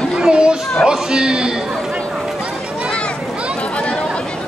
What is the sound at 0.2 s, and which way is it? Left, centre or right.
Chatter, centre.